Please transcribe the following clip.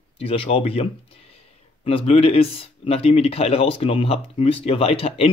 dieser Schraube hier. Und das Blöde ist, nachdem ihr die Keile rausgenommen habt, müsst ihr weiter